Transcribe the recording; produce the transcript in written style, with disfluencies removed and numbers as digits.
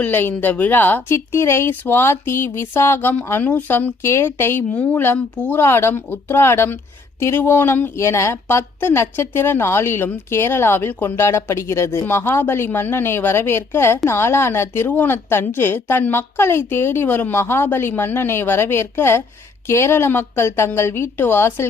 உள்ள இந்த விழா சித்திரை, சுவாதி, விசாகம், அனுசம், கேட்டை, மூலம், பூராடம், உத்ராடம், திருவோணம் என 10 நட்சத்திர நாளிலும் கேரளாவில் கொண்டாடப்படுகிறது. மகாபலி மன்னனை வரவேற்க நாளான திருவோணத்தன்று தன் மக்களை தேடி வரும் மகாபலி மன்னனை வரவேற்க கேரள மக்கள் தங்கள் வீட்டு வாசல்.